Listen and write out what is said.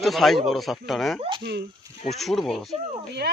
Size বড় সাপটার, হ্যাঁ, প্রচুর বড়।